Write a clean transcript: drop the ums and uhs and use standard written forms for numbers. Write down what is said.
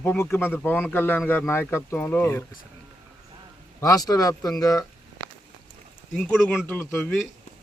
ఉప ముఖ్యమంత్రి పవన్ కళ్యాణ్ గారి నాయకత్వంలో రాష్ట్ర వ్యాప్తంగా ఇంకుడు గుంటలు తవ్వి.